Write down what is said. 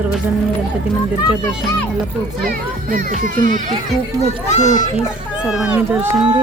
सर्वजण गणपती मंदिरच्या दर्शनाला पोहोचले. गणपतीची मूर्ती खूप मोठी होती. सर्वांनी दर्शन.